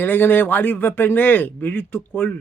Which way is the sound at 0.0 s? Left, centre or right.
Left.